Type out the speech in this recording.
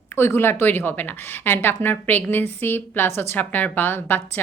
ওইগুলো আর তৈরি হবে না। অ্যান্ড আপনার প্রেগনেন্সি প্লাস হচ্ছে আপনার বাচ্চা।